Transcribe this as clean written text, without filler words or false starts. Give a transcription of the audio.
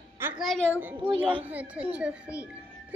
I gotta touch your feet.